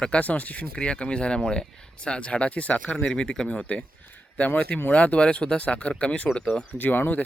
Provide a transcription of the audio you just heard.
प्रकाश संश्लेषण क्रिया कमी झाल्यामुळे झाडाची साखर निर्मिती कमी होते, त्यामुळे ती मुळाद्वारे सुद्धा साखर कमी सोडतं, जीवाणू.